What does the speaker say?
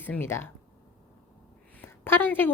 있습니다. 파란색으로.